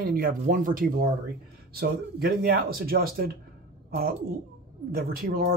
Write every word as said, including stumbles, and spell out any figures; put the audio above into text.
And you have one vertebral artery. So getting the atlas adjusted, uh, the vertebral artery.